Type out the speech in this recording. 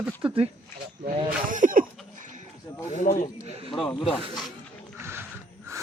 ഇവിടെ വാ, ഇങ്ങോട്ട് വാ.